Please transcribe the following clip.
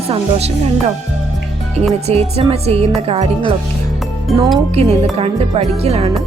സന്തോഷം കണ്ടോ? ഇങ്ങനെ ചേച്ചമ്മ ചെയ്യുന്ന കാര്യങ്ങളൊക്കെ നോക്കി നിന്ന് കണ്ട് പഠിക്കലാണ്.